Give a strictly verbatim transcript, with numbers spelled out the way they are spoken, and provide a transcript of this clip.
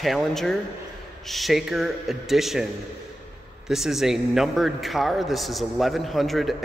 Challenger Shaker Edition. This is a numbered car. This is eleven hundred.